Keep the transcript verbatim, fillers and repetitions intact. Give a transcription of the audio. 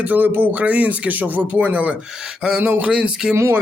По-українськи, щоб ви поняли, е, на українській мові.